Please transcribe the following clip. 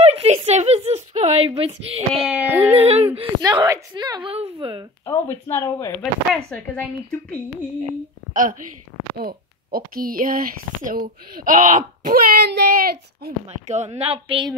47 subscribers. And no, it's not over. Oh, it's not over, but faster, because I need to pee. Oh, okay, so, oh, planet! Oh my god, not baby.